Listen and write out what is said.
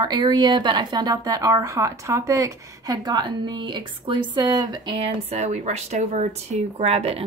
Area, but I found out that our Hot Topic had gotten the exclusive, and so we rushed over to grab it.